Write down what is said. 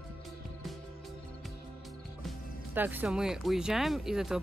Так, все, мы уезжаем из этого.